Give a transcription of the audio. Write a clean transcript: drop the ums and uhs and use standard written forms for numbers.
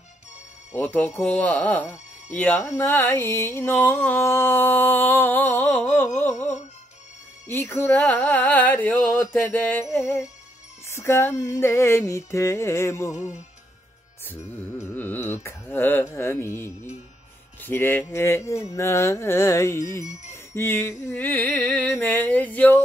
男はいらないの。いくら両手で掴んでみても掴みきれない夢上。